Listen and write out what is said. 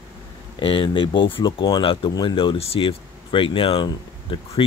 And they both look on out the window to see if right now the